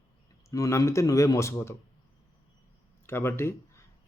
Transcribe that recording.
నువ్వు నమ్మితే నువ్వే మోసపోతావు. కాబట్టి.